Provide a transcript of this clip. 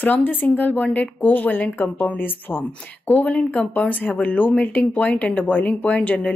From the single bonded covalent compound is formed. Covalent compounds have a low melting point and a boiling point generally.